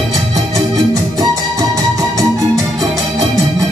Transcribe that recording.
(no speech)